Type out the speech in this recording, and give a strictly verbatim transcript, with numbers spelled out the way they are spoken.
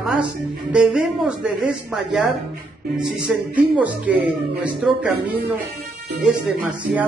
Más debemos de desmayar si sentimos que nuestro camino es demasiado.